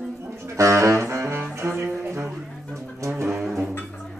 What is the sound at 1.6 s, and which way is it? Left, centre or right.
Music, right.